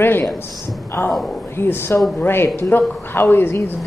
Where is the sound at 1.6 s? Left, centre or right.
Left.